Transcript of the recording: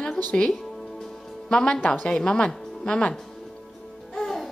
那个水，慢慢倒下去，慢慢，慢慢。